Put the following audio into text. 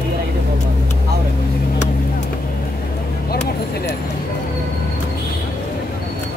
কর্মঠ ছেলে।